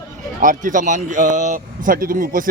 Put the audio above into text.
आरतीचा मान साठी तुम्ही उपस्थित.